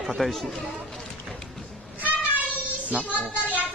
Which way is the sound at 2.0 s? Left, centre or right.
Right.